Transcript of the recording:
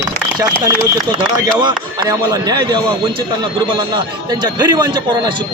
शासनाने योग्य तो धडा घ्यावा आणि आम्हाला न्याय द्यावा. वंचितांना, दुर्बलांना, त्यांच्या गरिबांच्या पोरांना शिकवा.